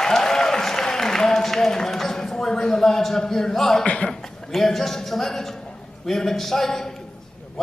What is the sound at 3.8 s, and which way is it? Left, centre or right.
Chuckle, left.